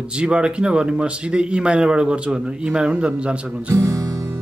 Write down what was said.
जीबाट किन गर्ने, म सिधै ई माइनरबाट गर्छु भनेर ई माइनर पनि जान सक्नुहुन्छ।